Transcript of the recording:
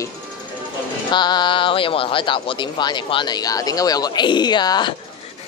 啊，有冇人可以答我點翻譯翻嚟㗎？點解會有個 A 㗎？